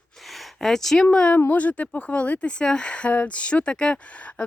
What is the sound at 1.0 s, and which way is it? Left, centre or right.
Speech, left.